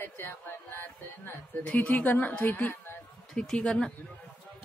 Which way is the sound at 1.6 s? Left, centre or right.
Centre.